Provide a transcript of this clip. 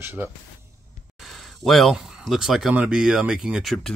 It up. Well, looks like I'm going to be making a trip to